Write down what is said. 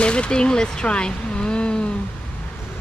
Everything, let's try.